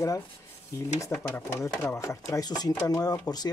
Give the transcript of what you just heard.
Y lista para poder trabajar. Trae su cinta nueva, por cierto.